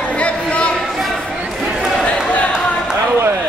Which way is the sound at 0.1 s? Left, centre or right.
Left.